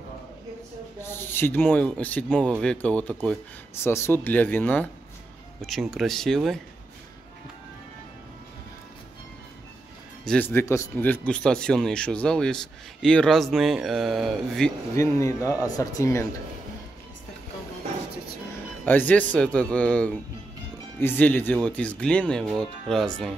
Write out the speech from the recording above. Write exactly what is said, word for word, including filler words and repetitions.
Седьмой, седьмого века вот такой сосуд для вина. Очень красивый. Здесь дегустационный еще зал есть. И разные э, ви, винные, да, ассортимент. А здесь этот, э, изделия делают из глины, вот, разные.